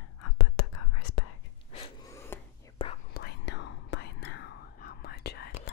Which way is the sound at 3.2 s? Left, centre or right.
Left.